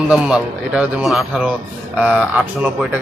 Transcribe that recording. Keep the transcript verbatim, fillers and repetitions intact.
দাম মাল, এটা যেমন আঠারো আটশো নব্বই টাকা।